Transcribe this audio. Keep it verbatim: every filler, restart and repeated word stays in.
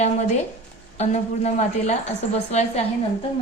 त्यामध्ये अन्नपूर्णा मातेला असं बसवायचं आहे. नंतर.